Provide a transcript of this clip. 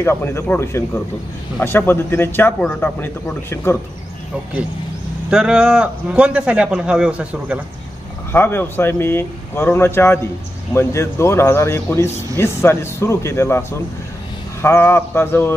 आपण इथं प्रोडक्शन करतो. अशा पद्धतीने चार प्रोडक्ट आपण इथं प्रोडक्शन करतो. ओके, तर कोणत्या साली आपण हा व्यवसाय सुरू केला? हा व्यवसाय मी कोरोनाच्या आधी म्हणजे 2019-20 साली सुरू केलेला असून हा आता जवळ.